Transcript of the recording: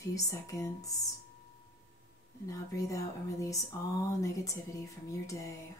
Few seconds. And now breathe out and release all negativity from your day.